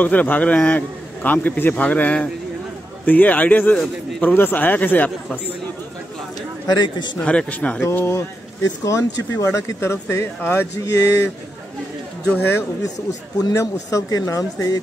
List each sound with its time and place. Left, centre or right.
0.0 s a man's voice: left
6.7 s a man's voice: left
7.2 s a man's voice: centre
7.9 s speech: left
8.6 s speech: left
10.9 s speech: left
12.4 s speech: left
13.6 s speech: left